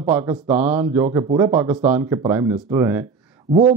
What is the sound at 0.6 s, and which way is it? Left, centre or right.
Speech, centre.